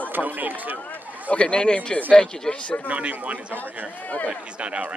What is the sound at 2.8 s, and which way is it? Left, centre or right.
Speech, right.